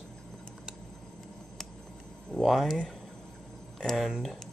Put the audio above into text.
Y and